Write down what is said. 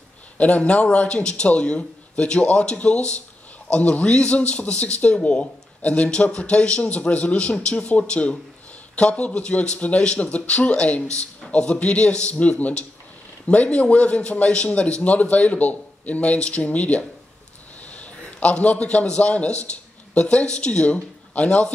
And I'm now writing to tell you that your articles on the reasons for the Six-Day War and the interpretations of Resolution 242, coupled with your explanation of the true aims of the BDS movement, made me aware of information that is not available in mainstream media. I've not become a Zionist, but thanks to you, I now